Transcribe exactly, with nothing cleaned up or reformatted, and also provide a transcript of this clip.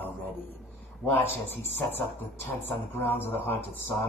Ready. Watch as he sets up the tents on the grounds of the haunted sawmill.